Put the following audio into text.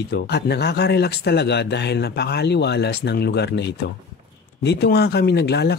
At nakaka-relax talaga dahil napakaliwalas ng lugar na ito. Dito nga kami naglalakad.